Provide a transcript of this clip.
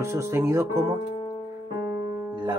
Sostenido como la.